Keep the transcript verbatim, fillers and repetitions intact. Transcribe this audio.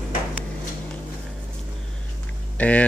And